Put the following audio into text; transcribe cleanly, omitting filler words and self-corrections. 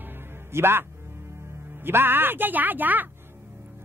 Dì ba. Dì ba hả? Dạ dạ dạ.